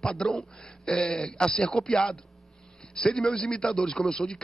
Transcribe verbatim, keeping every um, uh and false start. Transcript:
Padrão é, a ser copiado. Sede meus imitadores, como eu sou de